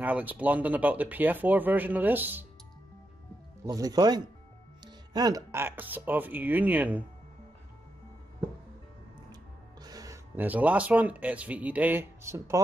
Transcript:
Alex Blondin about the PF4 version of this. Lovely coin. And Acts of Union. There's the last one. It's VE Day, St. Paul.